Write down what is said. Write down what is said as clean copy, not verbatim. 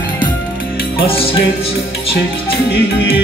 Hasret çektim.